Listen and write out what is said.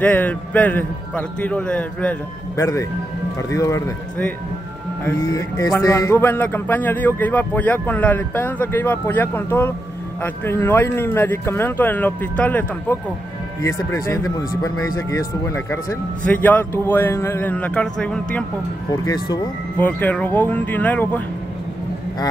Del Verde, Partido del Verde. Verde, Partido Verde. Sí. Y cuando anduve en la campaña dijo que iba a apoyar con la despensa, que iba a apoyar con todo. No hay ni medicamentos en los hospitales tampoco. ¿Y este presidente municipal me dice que ya estuvo en la cárcel? Sí, ya estuvo en la cárcel un tiempo. ¿Por qué estuvo? Porque robó un dinero, pues.